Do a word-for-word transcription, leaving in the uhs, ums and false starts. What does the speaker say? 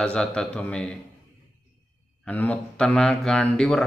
जाता तुम्ही आणि मुत्ताना गांडीवर.